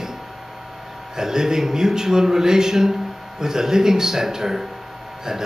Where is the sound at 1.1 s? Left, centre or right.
Centre.